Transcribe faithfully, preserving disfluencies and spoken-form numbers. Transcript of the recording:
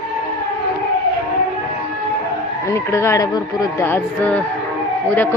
आणि इकडं गाड्या भरपूर होत्या आज. उद्या.